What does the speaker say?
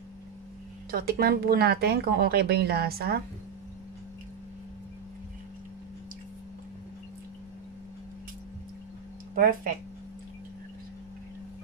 So, tikman po natin kung okay ba yung lasa. Perfect.